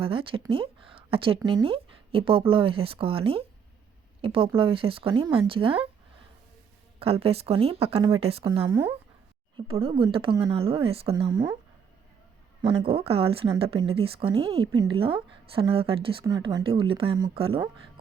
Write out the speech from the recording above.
కదా చట్నీ, ఆ చట్నీని ఈ పోపులో వేసేసుకోవాలి. ఈ పోపులో వేసేసుకొని మంచిగా కలిపేసుకొని పక్కన పెట్టేసుకుందాము. ఇప్పుడు గుంత పొంగనాలు వేసుకుందాము. మనకు కావాల్సినంత పిండి తీసుకొని ఈ పిండిలో సన్నగా కట్ చేసుకున్నటువంటి ఉల్లిపాయ ముక్కలు,